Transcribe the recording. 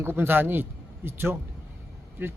인구분산이 있죠.